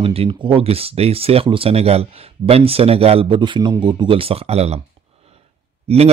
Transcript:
Xamante ni ku ko gis day seexlu Sénégal, bañ Sénégal ba du fi nangoo dugal sax alalam. Li nga.